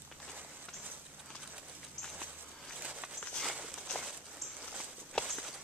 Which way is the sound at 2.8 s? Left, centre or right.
Right.